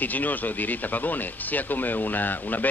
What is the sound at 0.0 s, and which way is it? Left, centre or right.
Speech, left.